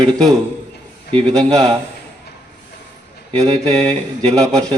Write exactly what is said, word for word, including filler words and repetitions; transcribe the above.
పెడుతూ ఈ విధంగా ఏదైతే జిల్లా పరిషత్.